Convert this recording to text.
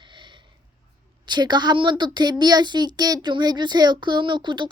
제가 한 번 더 데뷔할 수 있게 좀 해주세요. 그러면 구독.